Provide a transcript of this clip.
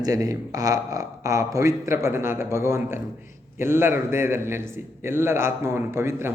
ಅಂಚನೆ ಆ ಆ ಪವಿತ್ರ ಪದನಾದ ಭಗವಂತನು ಎಲ್ಲರ ಹೃದಯದಲ್ಲಿ ನೆಲೆಸಿ ಎಲ್ಲರ ಆತ್ಮವನ್ನು ಪವಿತ್ರ.